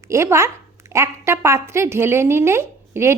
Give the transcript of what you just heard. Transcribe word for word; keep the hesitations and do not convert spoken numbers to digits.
এবার একটা পাত্রে ঢেলে নিলেই রেডি।